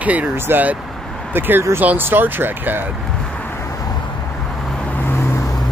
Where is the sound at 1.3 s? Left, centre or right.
Right.